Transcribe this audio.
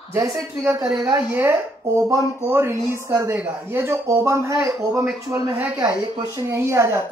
जैसे ट्रिगर करेगा ये ओवम को रिलीज कर देगा। ये जो ओवम है, ओवम एक्चुअल में है क्या, ये क्वेश्चन यही आ जाता।